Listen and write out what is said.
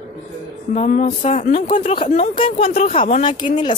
Vamos a... No encuentro, nunca encuentro el jabón aquí ni las